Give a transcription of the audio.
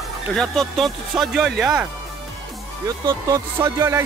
Eu já tô tonto só de olhar. Eu tô tonto só de olhar.